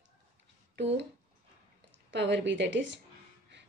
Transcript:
2 power b, that is.